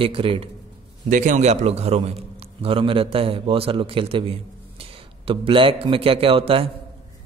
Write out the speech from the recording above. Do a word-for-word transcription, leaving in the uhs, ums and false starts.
एक रेड। देखे होंगे आप लोग घरों में, घरों में रहता है, बहुत सारे लोग खेलते भी हैं। तो ब्लैक में क्या क्या होता है?